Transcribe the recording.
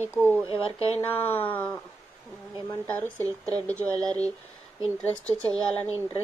మీకు ఎవరికైనా ఏమంటారు silk thread jewellery interest చేయాలని ఇంట్రెస్ట్.